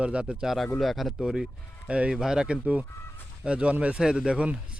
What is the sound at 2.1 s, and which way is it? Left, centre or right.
A man's voice, centre.